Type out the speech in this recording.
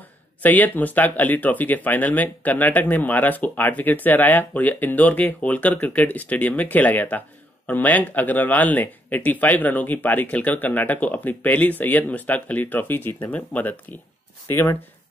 Syed Mushtaq Ali trophy के final में कर्नाटक ने महाराष्ट्र को 8 विकेट से हराया और यह इंदौर के होलकर क्रिकेट स्टेडियम में खेला गया था। और मयंक अग्रवाल ने 85 रनों की पारी खेलकर कर्नाटक को अपनी पहली सैयद मुश्ताक अली ट्रॉफी जीतने में मदद की। ठीक है फ्रेंड।